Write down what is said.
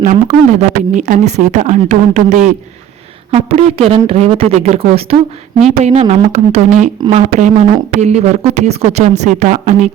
నమ్మకం లేదా పిన్ని అని సీత అంటూ ఉంటుంది. అప్పుడే కిరణ్ రేవతి దగ్గరకు వస్తూ, నీపైన నమ్మకంతోనే మా ప్రేమను పెళ్లి వరకు తీసుకొచ్చాం సీత అని.